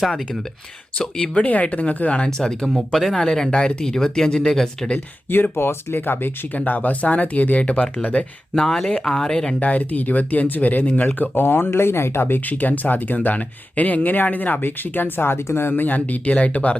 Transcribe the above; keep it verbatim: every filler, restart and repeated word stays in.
സാധിക്കുന്നത്. സോ ഇവിടെയായിട്ട് നിങ്ങൾക്ക് കാണാൻ സാധിക്കും, മുപ്പത് നാല് രണ്ടായിരത്തി ഇരുപത്തിയഞ്ചിന്റെ ഗസറ്റഡിൽ ഈ ഒരു പോസ്റ്റിലേക്ക് അപേക്ഷിക്കേണ്ട അവസാന തീയതിയായിട്ട് പറഞ്ഞിട്ടുള്ളത് നാല് ആറ് രണ്ടായിരത്തി ഇരുപത്തിയഞ്ച് വരെ നിങ്ങൾക്ക് ഓൺലൈനായിട്ട് അപേക്ഷിക്കാൻ സാധിക്കുന്നതാണ്. ഇനി എങ്ങനെയാണ് ഇതിന് അപേക്ഷിക്കാൻ സാധിക്കുന്നതെന്ന് ഞാൻ ഡീറ്റെയിൽ ആയിട്ട് പറഞ്ഞു.